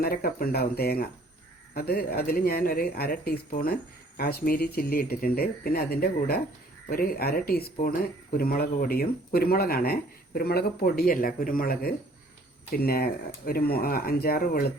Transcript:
1.5 cup ഉണ്ടാവും തേങ്ങ. അതിൽ ഞാനൊരു അര ടീസ്പൂണ് കാശ്മീരി ചില്ലി ഇട്ടിട്ടുണ്ട്. പിന്നെ അതിന്റെ കൂടെ ഒരു അര ടീസ്പൂണ് കുരുമുളക് പൊടിയും, കുരുമുളകാണേ, കുരുമുളക് പൊടിയല്ല, കുരുമുളക്. പിന്നെ ഒരു 5-6.